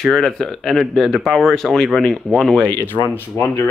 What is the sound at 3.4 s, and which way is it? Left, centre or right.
Speech, left.